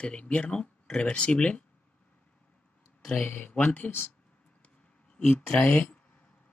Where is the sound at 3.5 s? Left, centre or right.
Left.